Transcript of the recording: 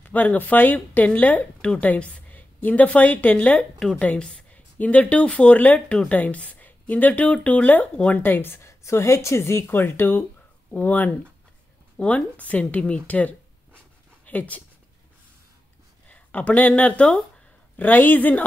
பாருங்கள், 5 10ல் 2 டைம்ஸ், இந்த 5 10ல் 2 டைம்ஸ், இந்த 2 4ல் 2 டைம்ஸ், இந்த 2 2ல் 1 times. So h is equal to 1 centimetre h. அப்படின்னா என்ன அர்த்தம்? Rise in